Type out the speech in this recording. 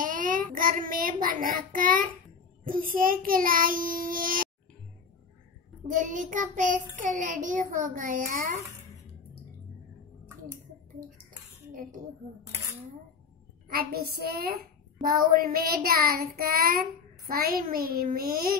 घर में बनाकर इसे खिलाइए। जेली का पेस्ट रेडी हो गया। रेडी हो गया। अब इसे बाउल में डालकर 5 मिनट।